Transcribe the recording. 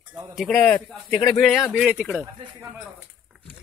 तिकडं तिकडे बीळ या, बीळ आहे तिकडं.